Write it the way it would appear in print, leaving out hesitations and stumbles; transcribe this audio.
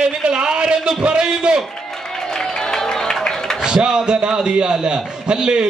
നിങ്ങൾ ആരെന്ന് പറയുന്നു? ശാദനാദിയാല. ഹല്ലേലൂയ.